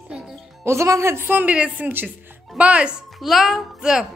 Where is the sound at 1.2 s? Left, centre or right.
Right.